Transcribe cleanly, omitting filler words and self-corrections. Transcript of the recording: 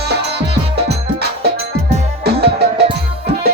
(no speech)